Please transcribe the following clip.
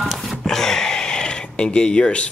And get yours.